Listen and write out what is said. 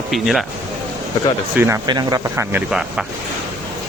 ปินี่แหละ แล้วก็เดี๋ยวซื้อน้ำไปนั่งรับประทานกันดีกว่าไป